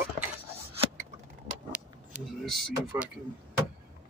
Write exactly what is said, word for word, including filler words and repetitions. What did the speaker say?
Let's see if I can.